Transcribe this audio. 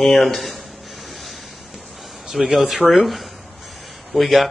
And as we go through, we got